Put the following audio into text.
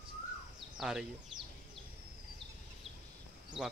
आ रही है।